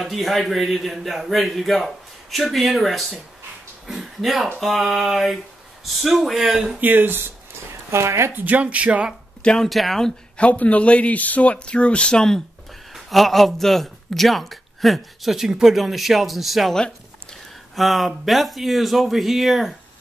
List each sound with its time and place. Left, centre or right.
0.0 s speech: centre
6.8 s speech: right
7.9 s speech: right
8.4 s speech: right
9.4 s speech: centre
9.7 s speech: centre
10.3 s a man's voice: left
12.9 s speech: centre
17.7 s speech: centre